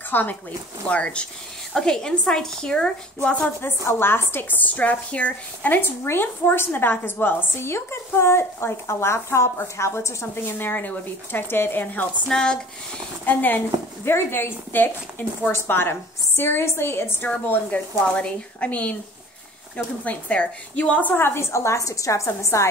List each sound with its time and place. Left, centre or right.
0.1 s speech: left
0.8 s a woman's voice: centre
3.6 s speech: left; by 12.5 s centre
13.2 s a woman's voice: left
17.5 s a woman's voice: centre
20.1 s a woman's voice: centre
21.1 s a woman's voice: left